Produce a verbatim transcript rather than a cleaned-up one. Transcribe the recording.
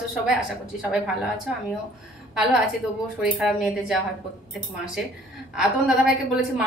সবাই? আশা করছি সবাই ভালো আছো, আমিও ভালো আছি। তবুও শরীর খারাপ মেয়েদের যা হয় প্রত্যেক মাসে। আর তোমার দাদাভাইকে বলেছি।